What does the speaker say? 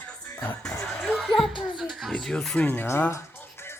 Ne diyorsun ya?